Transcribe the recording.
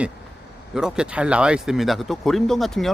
이렇게 잘 나와 있습니다. 또 고림동 같은 경우는.